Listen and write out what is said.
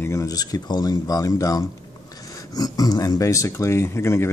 You're going to just keep holding the volume down, and basically you're going to give